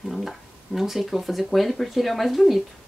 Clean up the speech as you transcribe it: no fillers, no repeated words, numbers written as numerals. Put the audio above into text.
Não dá. Não sei o que eu vou fazer com ele, porque ele é o mais bonito.